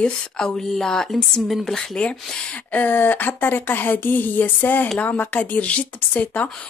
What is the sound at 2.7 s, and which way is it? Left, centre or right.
Speech, left.